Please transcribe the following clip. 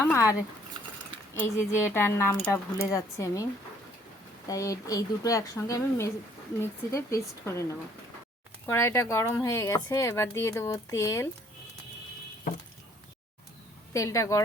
আর এই যে এটার নামটা ভুলে যাচ্ছি আমি, তাই এই দুটো একসঙ্গে আমি মিক্সিতে পেস্ট করে নেব। কড়াইটা গরম হয়ে গেছে, এবার দিয়ে দেবো তেল। তেলটা গরম।